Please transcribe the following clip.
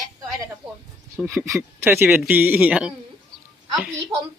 ตัวไอ้ดัตพล เธอสิเป็นผีอีหยัง เอาผีผม